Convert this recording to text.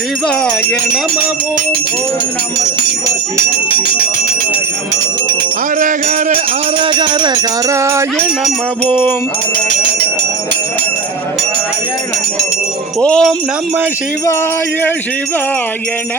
சிவாய நம ஓம். ஹரஹர ஹரஹர ஹராய நம ஓம். ஓம் நம சிவாய சிவாய.